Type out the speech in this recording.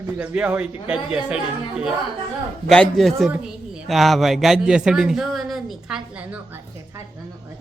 બે હોય કે ગાજ્યા સડીને કે ગાજ્યા સડી. હા ભાઈ, ગાજ્યા સડીને. ખાટલા નો કાઢે, ખાટલા નો.